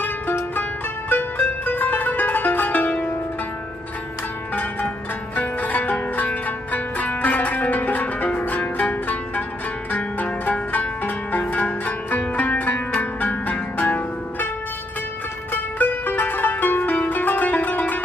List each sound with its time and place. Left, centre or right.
0.0 s music: left
4.6 s zither: left
13.2 s music: left
15.5 s music: left
16.9 s zither: left